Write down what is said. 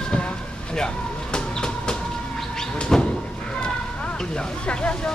哎呀。想要。